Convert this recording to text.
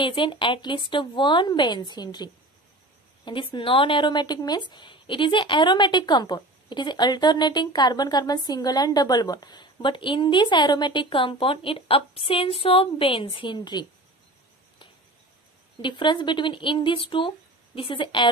Present at least one benzene ring. And this non-aromatic means it is a aromatic compound. It is alternating carbon-carbon single and double bond. But in this aromatic compound, it absence of benzene ring. Difference between in these two, this is